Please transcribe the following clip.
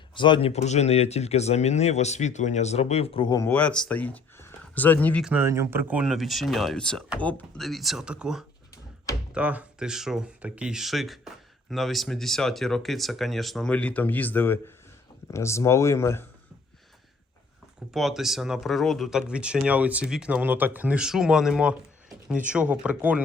Задні пружини я тільки замінив, освітлення зробив, кругом LED стоїть. Задні вікна на ньому прикольно відчиняються. Оп, дивіться, отако. Та ти що, такий шик на 80-ті роки, це, звісно, ми літом їздили з малими купатися на природу, так відчиняли ці вікна, воно так не шума нема, нічого, прикольно.